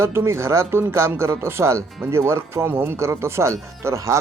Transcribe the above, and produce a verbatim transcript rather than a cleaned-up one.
जर तुम्ही घरातून काम करत असाल, म्हणजे work from home करत असाल, तर हा.